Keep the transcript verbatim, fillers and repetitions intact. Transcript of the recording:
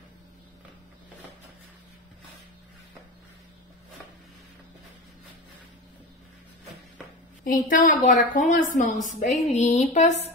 Então, agora com as mãos bem limpas,